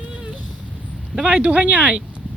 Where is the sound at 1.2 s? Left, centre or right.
Right.